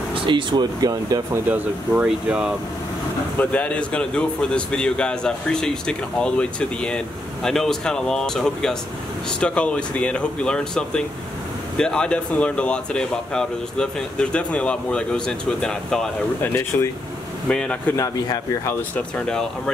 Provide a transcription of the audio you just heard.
This Eastwood gun definitely does a great job. But that is going to do it for this video, guys. I appreciate you sticking all the way to the end. I know it was kind of long, so I hope you guys stuck all the way to the end. I hope you learned something. I definitely learned a lot today about powder. There's definitely a lot more that goes into it than I thought initially. Man, I could not be happier how this stuff turned out. I'm ready.